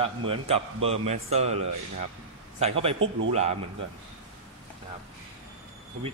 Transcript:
เหมือนกับ Burmester เลยนะครับ ใส่เข้าไปปุ๊บหรูหราเหมือนกัน นะครับ